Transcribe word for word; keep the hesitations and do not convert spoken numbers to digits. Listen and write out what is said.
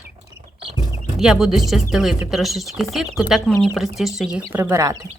Я буду ще стелити трошечки сітку, так мені простіше їх прибирати.